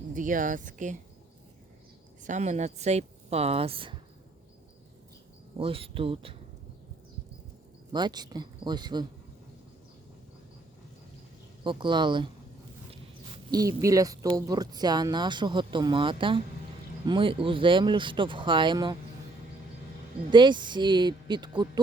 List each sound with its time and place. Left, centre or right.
0.1 s speech: right
2.2 s speech: right
5.5 s speech: right
7.9 s speech: centre
11.6 s speech: centre
20.3 s speech: centre